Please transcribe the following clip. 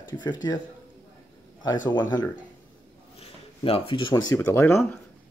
250th, ISO 100. Now, if you just want to see with the light on,